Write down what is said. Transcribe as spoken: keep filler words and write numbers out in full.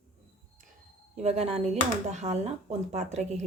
ಇವಾಗ ನಾನಿಲ್ಲಿ ಒಂದು ಹಾಲನ್ನ ಒಂದು ಪಾತ್ರೆಗೆ.